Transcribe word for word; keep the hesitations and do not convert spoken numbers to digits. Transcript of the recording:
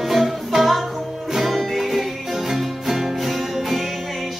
บนฟ้าคงรู้ดี คืนนี้ให้